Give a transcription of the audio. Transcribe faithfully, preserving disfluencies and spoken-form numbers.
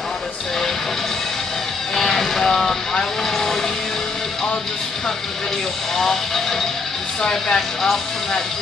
Autosave. And um, I will use, I'll just cut the video off and start back up from that.